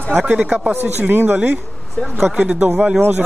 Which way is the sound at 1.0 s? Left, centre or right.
Right.